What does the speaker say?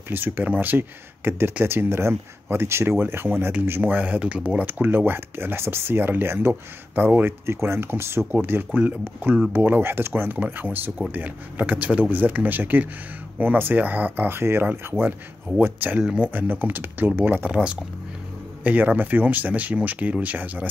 في les supermarchés كدير 30 درهم. غادي تشريوها الاخوان هاد المجموعة هادو البولات، كل واحد على حسب السيارة اللي عنده. ضروري يكون عندكم ال secours ديال كل بوله وحده، تكون عندكم الاخوان ال secours ديالها، راه كتفاداو بزاف المشاكل. ونصيحة أخيرة الاخوان هو تعلموا انكم تبدلوا البولات لراسكم. اي راه ما فيهمش زعما شي مشكل ولا شي حاجة، راه.